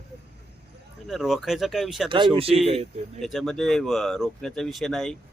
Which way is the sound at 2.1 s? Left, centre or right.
Right.